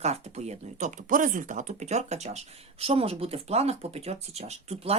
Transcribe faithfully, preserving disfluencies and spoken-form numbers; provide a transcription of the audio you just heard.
Карти поєдную. Тобто, по результату п'ятерка чаш. Що може бути в планах по п'ятерці чаш? Тут план.